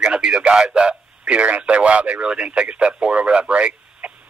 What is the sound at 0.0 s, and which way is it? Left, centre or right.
A man's voice, centre.